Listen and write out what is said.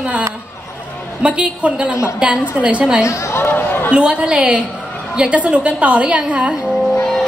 มา เมื่อกี้คนกำลังแบบ dance กันเลยใช่ไหม รั้วทะเล อยากจะสนุกกันต่อหรือยังคะ?